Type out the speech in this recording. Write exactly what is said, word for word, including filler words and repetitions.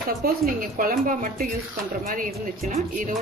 Suppose நீங்கள் குழம்பா மட்டும் யூஸ் பண்ணுற மாதிரி இருந்துச்சுன்னா இதோட.